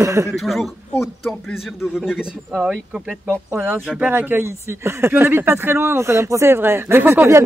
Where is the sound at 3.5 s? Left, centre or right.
Centre.